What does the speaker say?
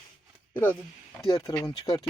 Biraz da diğer tarafını çıkartıyorum.